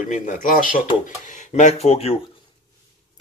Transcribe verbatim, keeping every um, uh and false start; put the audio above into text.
Mindent lássatok, megfogjuk.